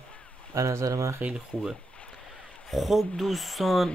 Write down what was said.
به نظر من خیلی خوبه. خب دوستان.